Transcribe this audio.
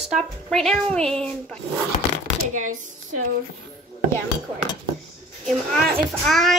Stop right now and bye. Okay, guys, so yeah, I'm recording. If I